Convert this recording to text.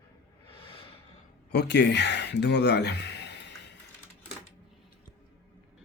Окей, йдемо далі.